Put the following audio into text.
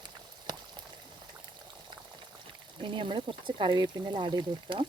ഇനി നമ്മൾ കുറച്ച് കറിവേപ്പിന്റെ ആഡ് ചെയ്ത് കൊടുക്കാം.